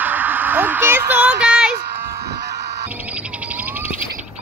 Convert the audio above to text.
Okay, so guys.